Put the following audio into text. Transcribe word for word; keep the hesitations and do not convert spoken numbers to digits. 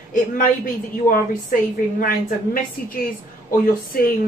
It may be that you are receiving random messages or you're seeing